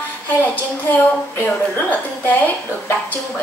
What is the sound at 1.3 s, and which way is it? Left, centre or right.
Speech, left.